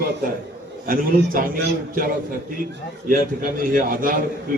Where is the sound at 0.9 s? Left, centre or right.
Right.